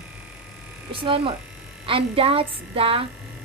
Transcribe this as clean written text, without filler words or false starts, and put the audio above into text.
There's one more. And that's the